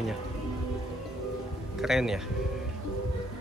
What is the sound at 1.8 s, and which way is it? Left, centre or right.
Speech, centre.